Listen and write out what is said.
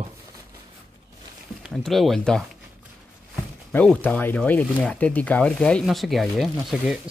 Entró de vuelta. Me gusta Bairo. Bairo tiene la estética. A ver qué hay. No sé qué hay, ¿eh? No sé qué.